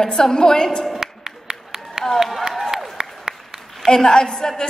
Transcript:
At some point. And I've said this.